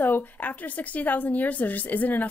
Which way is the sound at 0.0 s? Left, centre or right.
Left.